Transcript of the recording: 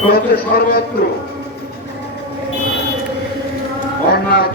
সর্বত্র। বন্যা।